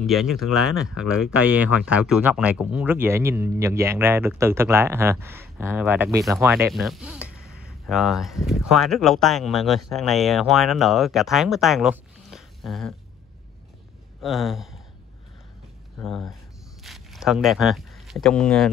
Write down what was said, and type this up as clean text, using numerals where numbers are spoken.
Dễ nhận thân lá nè, hoặc là cái cây hoàng thảo chuỗi ngọc này cũng rất dễ nhìn nhận dạng ra được từ thân lá ha. Và đặc biệt là hoa đẹp nữa. Rồi, hoa rất lâu tan mà người, thằng này hoa nó nở cả tháng mới tan luôn. Rồi, thân đẹp ha. Nói chung.